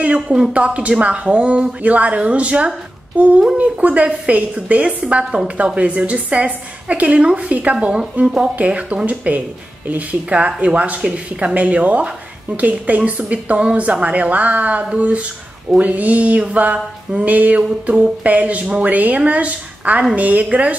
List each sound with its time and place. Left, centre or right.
0.0 s a woman's voice: centre
15.8 s a sound: right
17.8 s a woman's voice: right